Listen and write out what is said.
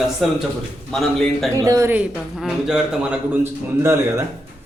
అస్సలు ఉంచకూడదు మనం లేని టైంలో. డోర్. ముందు జాగ్రత్త మనకు కూడా ఉండాలి కదా.